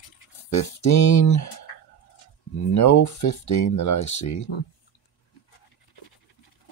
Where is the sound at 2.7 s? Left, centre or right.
Left.